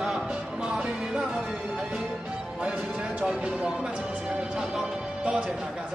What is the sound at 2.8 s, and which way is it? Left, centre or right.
Music, centre.